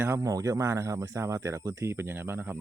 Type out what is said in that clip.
นะครับหมอกเยอะมากนะครับ ไม่ทราบว่าแต่ละพื้นที่เป็นยังไงบ้างนะครับ